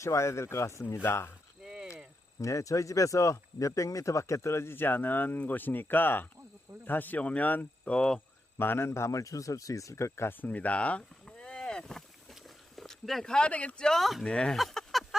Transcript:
와야 될 것 같습니다. 네. 네, 저희 집에서 몇백 미터밖에 떨어지지 않은 곳이니까 다시 오면 또 많은 밤을 주술 수 있을 것 같습니다. 네. 네, 가야 되겠죠? 네.